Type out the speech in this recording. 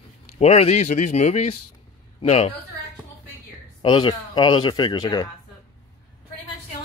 What are these? Are these movies? No. Those are actual figures. Oh, those are figures. Okay. Yeah, so pretty much the only